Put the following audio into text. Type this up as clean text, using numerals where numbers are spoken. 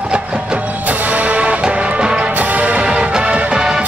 (no speech)